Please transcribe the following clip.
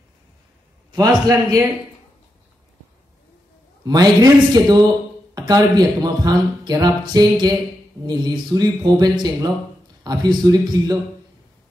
First lang je migrants kedo a-Karbi atum aphan kerap cheng ke neli 5,000 pen chenglo, aphi 4,000 lo.